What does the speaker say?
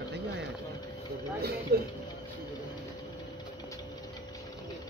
नहीं आया।